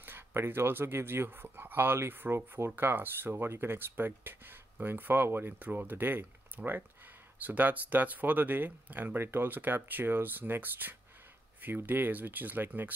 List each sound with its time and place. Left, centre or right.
0.0 s speech: right